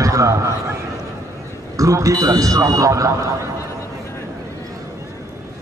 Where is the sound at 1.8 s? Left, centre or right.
Right.